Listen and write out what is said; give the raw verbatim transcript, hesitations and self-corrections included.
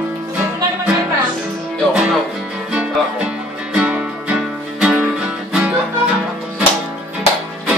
Yo, no. Alako.